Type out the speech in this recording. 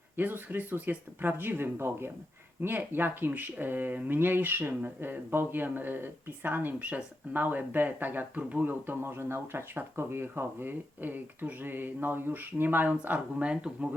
Jezus Chrystus jest prawdziwym Bogiem, nie jakimś mniejszym Bogiem pisanym przez małe b, tak jak próbują to może nauczać świadkowie Jehowy, którzy no już nie mając argumentów mówią,